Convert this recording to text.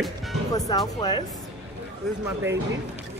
For Southwest. This is my baby.